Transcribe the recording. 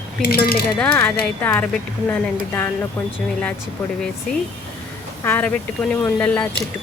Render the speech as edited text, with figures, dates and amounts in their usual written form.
పిండి ఉంది కదా, అదైతే ఆరబెట్టుకున్నానండి. దానిలో కొంచెం ఇలాచి పొడి వేసి ఆరబెట్టుకుని ఉండల్లా.